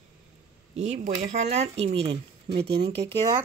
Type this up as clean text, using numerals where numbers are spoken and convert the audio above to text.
Y voy a jalar y miren, me tienen que quedar.